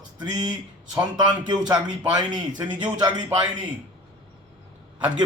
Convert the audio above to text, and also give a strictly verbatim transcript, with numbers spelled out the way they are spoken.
স্ত্রী, সন্তান কেউ চাকরি পায়নি, সে নিজেও চাকরি পায়নি। আজকে।